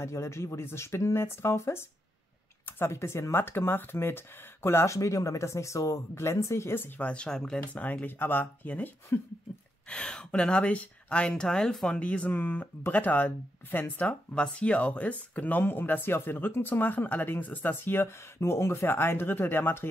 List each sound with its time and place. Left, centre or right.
0.0 s speech: left
7.0 s speech: left
7.2 s speech: centre
7.6 s speech: left
9.8 s speech: centre
12.0 s speech: left
14.3 s speech: centre; by 18.1 s left
18.4 s speech: left
18.9 s speech: left